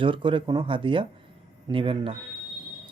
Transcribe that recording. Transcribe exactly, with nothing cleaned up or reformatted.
জোর করে কোনো হাদিয়া নেবেন না।